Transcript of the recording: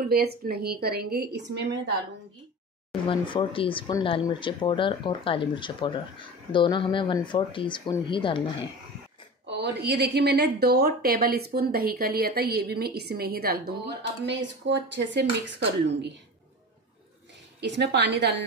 Waste नहीं करेंगे। इसमें मैं डालूंगी 1/4 टीस्पून लाल मिर्ची पाउडर और काली मिर्ची पाउडर, दोनों हमें 1/4 टीस्पून ही डालना है। और ये देखिए मैंने 2 टेबल स्पून दही का लिया था, ये भी मैं इसमें ही डाल दूंगी। और अब मैं इसको अच्छे से मिक्स कर लूंगी। इसमें पानी डालना।